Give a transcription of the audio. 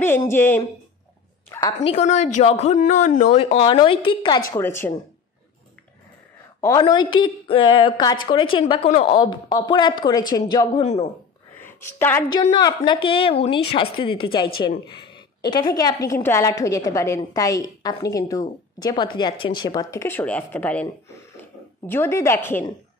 যে আপনি কোনো জঘন্য অনৈতিক কাজ করেছেন, অনৈতিক কাজ করেছেন বা কোনো অপরাধ করেছেন জঘন্য, তার জন্য আপনাকে উনি শাস্তি দিতে চাইছেন। এটা থেকে আপনি কিন্তু অ্যালার্ট হয়ে যেতে পারেন। তাই আপনি কিন্তু যে পথে যাচ্ছেন সে পথ থেকে সরে আসতে পারেন। যদি দেখেন।